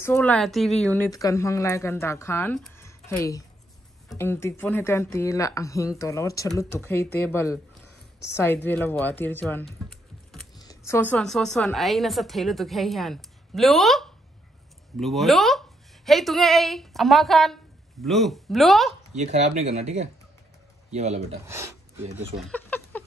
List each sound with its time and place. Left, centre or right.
0.0 s speech: centre
8.6 s speech: centre
10.5 s computer keyboard: centre
10.9 s a woman's voice: centre
19.4 s speech: right
21.5 s a sound: centre
22.5 s a sound: centre